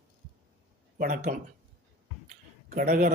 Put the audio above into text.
வணக்கம். கடக.